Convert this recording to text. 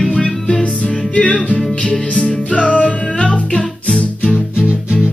We miss you, kiss the love cat.